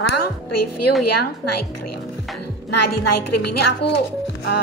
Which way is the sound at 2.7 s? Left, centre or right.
Left.